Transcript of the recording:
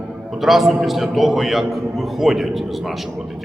Одразу після того, як виходять з нашого дитячого.